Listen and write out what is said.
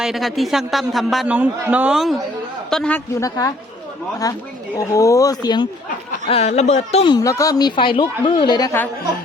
นะคะ ที่ช่างตั้มทำบ้านน้องน้องต้นฮักอยู่นะคะ โอ้โหเสียง ระเบิดตุ้มแล้วก็มีไฟลุกบื้อเลยนะคะ